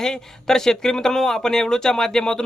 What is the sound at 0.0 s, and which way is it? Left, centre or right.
Speech, centre.